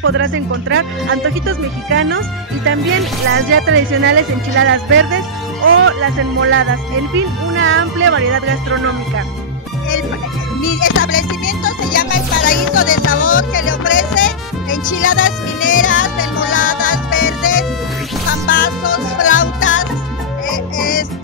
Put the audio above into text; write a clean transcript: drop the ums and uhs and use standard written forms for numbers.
Podrás encontrar antojitos mexicanos y también las ya tradicionales enchiladas verdes o las enmoladas. En fin, una amplia variedad gastronómica. Mi establecimiento se llama El Paraíso de Sabor, que le ofrece enchiladas mineras, enmoladas verdes, pambazos, flautas.